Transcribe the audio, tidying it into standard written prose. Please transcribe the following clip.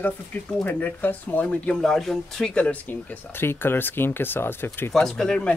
5200 का small, medium, large और 3 colour scheme के साथ। 3 कलर स्कीम के साथ 52। First colour.